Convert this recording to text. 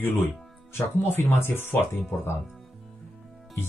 Lui. Și acum o afirmație foarte importantă.